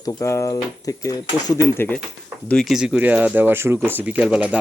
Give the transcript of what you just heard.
গতকাল থেকে পরশু দিন থেকে 2 কেজি করে দেওয়া শুরু করছি বিকেলবেলা।